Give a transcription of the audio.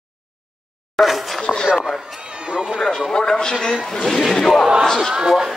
Mwari, ndinokumbira zvamunoda muchidii muchizvipuwa.